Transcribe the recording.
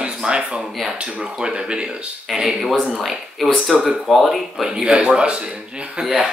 Use my phone to record their videos. And it wasn't like, it was still good quality, but you could work with it. Didn't you? Yeah.